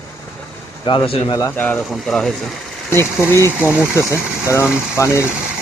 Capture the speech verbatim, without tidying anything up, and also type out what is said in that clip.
রাজহাঁসের মেলা, চারা রোপণ করা হয়েছে। পানি খুবই কম উঠতেছে, কারণ পানির।